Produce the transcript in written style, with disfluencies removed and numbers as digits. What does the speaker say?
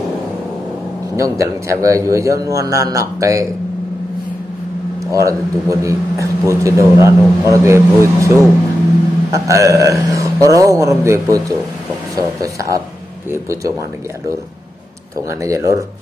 Nyong dalam cewek juga aja nu anak-anake ora ditunggoni bojone ora duwe bojo. Ora duwe bojo. Kok suatu saat duwe bojo maning ya, Lur. Dongane ya, Lur.